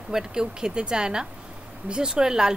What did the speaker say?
খুব একটা কেউ খেতে চায় না, বিশেষ করে লাল।